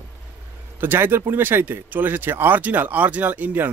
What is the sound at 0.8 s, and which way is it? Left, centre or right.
Speech, right.